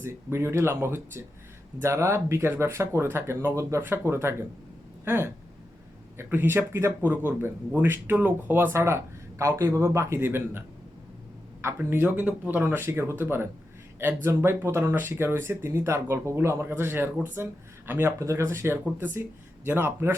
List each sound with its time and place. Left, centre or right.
0.0 s speech: right
3.8 s speech: right
11.8 s speech: right